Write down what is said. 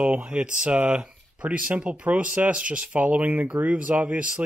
So it's a pretty simple process, just following the grooves, obviously.